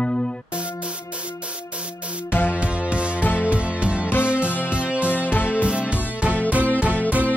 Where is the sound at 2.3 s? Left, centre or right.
Left.